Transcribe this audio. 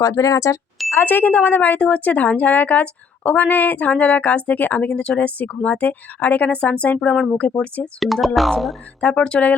কদবেলের আচার। আজকে কিন্তু আমাদের বাড়িতে হচ্ছে ধান ঝাড়ার কাজ। ওখানে ধান ঝাড়ার কাজ থেকে আমি কিন্তু চলে এসেছি ঘুমাতে। আর এখানে সানশাইন পুরো আমার মুখে পড়ছে, সুন্দর লাগছিল। তারপর চলে গেলাম।